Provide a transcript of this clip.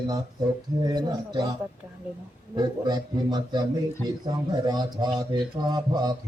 นะ สุเขนะ จะ จัดการเลยเนาะ Puratthimasmiṃ disaṃ rājā disābhāge